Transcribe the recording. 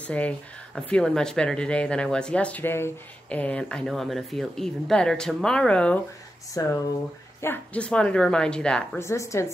Say I'm feeling much better today than I was yesterday, and I know I'm going to feel even better tomorrow. So yeah, just wanted to remind you that resistance.